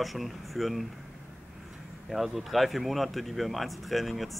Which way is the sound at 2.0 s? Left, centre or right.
Centre.